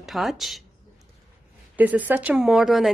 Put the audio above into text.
Touch. This is such a modern and